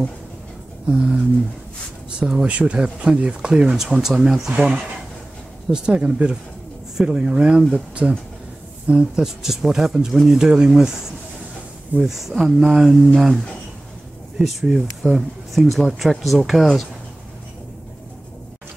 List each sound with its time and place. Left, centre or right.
0.8 s speech: right
4.0 s speech: centre
12.1 s speech: centre
13.0 s speech: centre
14.4 s speech: centre